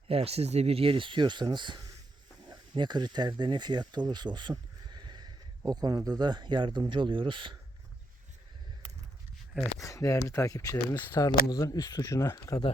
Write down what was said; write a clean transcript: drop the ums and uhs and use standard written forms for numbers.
Eğer siz de bir yer istiyorsanız ne kriterde ne fiyatta olursa olsun o konuda da yardımcı oluyoruz. Evet değerli takipçilerimiz, tarlamızın üst ucuna kadar.